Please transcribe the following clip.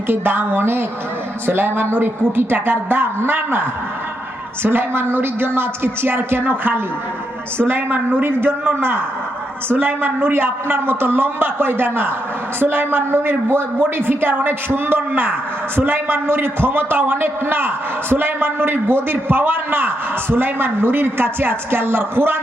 কি দাম অনেক? সুলাইমান নুরি কোটি টাকার দাম? না না, সুলাইমান নুরির জন্য আজকে চেয়ার কেন খালি? সুলাইমান নুরির জন্য না। সুলাইমান নুরি আপনার মতো লম্বা কয়দা না, সুলাইমান নুরির বডি ফিগার অনেক সুন্দর না, সুলাইমান নুরির ক্ষমতা অনেক না, সুলাইমান নুরির গদির পাওয়ার না। সুলাইমান নুরির কাছে আজকে আল্লাহর কোরআন।